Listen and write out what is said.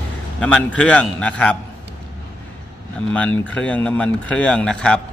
น้ำมันเครื่องนะครับ น้ำมันเครื่องน้ำมันเครื่องนะครับ